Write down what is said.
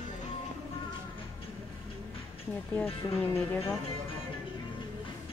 Нет, я это не мерила.